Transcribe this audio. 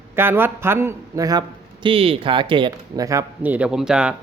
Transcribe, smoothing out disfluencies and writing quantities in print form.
การวัดพันนะครับที่ขา gate นะครับ นี่เดี๋ยวผมจะ